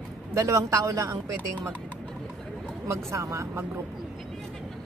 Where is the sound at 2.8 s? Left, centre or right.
Right.